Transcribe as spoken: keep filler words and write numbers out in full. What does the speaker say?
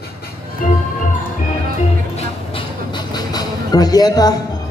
Ralieta.